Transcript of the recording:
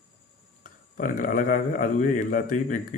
பாருங்கள், அழகாக அதுவே எல்லாத்தையும்.